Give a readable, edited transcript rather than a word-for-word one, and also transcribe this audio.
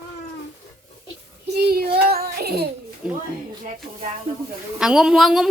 อ่ะ งมหัว งม